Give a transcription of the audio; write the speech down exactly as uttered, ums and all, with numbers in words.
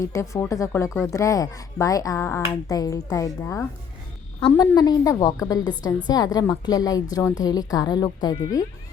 Photo ತಗೊಳಕ್ಕೆ ಹೋದರೆ ಬಾಯ್ ಆ ಆ ಅಂತ ಹೇಳ್ತಾ ಇದ್ದ. ಅಮ್ಮನ ಮನೆಯಿಂದ ವಾಕಬಲ್ ಡಿಸ್ಟೆನ್ಸೇ, ಆದರೆ ಮಕ್ಕಳೆಲ್ಲ ಇದ್ದರು ಅಂತ ಹೇಳಿ ಕಾರಲ್ಲಿ ಹೋಗ್ತಾ ಇದ್ದೀವಿ.